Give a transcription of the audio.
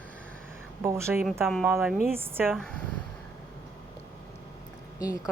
Бо вже їм там мало місця. І